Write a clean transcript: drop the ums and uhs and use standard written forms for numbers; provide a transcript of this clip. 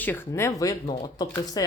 Не видно. Тобто все.